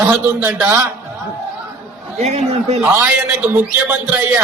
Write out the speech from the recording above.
అర్హత ఉందంట. ఆయనకు ముఖ్యమంత్రి అయ్యే.